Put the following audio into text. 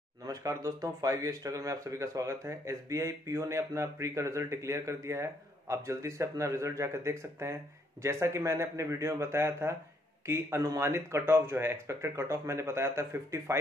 नमस्कार दोस्तों, 5 year struggle में आप सभी का स्वागत है। SBI PO ने अपना प्री का रिजल्ट डिक्लेयर कर दिया है। आप जल्दी से अपना रिजल्ट जाकर देख सकते हैं। जैसा कि मैंने अपने वीडियो में बताया था कि अनुमानित कट ऑफ जो है, expected cut off मैंने बताया था 55।